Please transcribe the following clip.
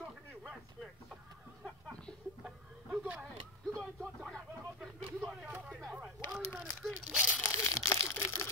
Talking to you, Max next. You go ahead. You go ahead and talk to Max. You go ahead and talk to Max. All right. I don't even understand you right now. This is.